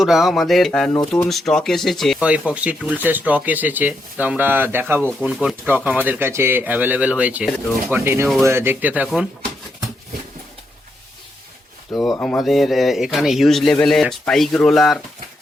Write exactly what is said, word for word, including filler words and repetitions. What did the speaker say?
আমাদের আহ, নতুন স্টক এসেছে, এপক্সি টুলসের স্টক এসেছে। তো আমরা দেখাবো কোন কোন স্টক আমাদের কাছে অ্যাভেলেবেল হয়েছে। তো কন্টিনিউ দেখতে থাকুন। তো আমাদের আহ, এখানে হিউজ লেভেলের স্পাইক রোলার।